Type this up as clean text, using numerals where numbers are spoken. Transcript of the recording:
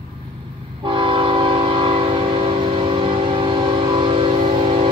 (no speech)